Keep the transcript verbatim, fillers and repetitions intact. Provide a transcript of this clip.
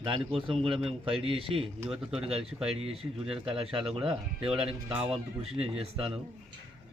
దానికోసం కూడా మేము ఫైట్ చేసి, యువతతో కలిసి ఫైట్ చేసి జూనియర్ కళాశాల కూడా తేవడానికి నా వంతు కృషి నేను చేస్తాను.